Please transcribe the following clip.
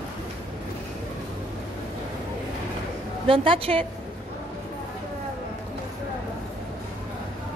Don't touch it.